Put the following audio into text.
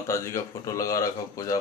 माता जी का फोटो लगा रखा पूजा।